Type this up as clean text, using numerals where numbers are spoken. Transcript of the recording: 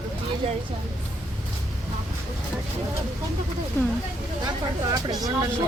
হুম।